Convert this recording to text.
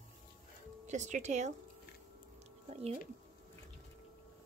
Just your tail? About you?